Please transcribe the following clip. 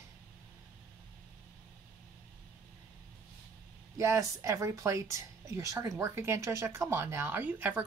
Yes, every plate. You're starting work again, Trisha? Come on now. Are you ever